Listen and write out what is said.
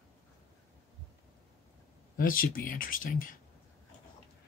That should be interesting.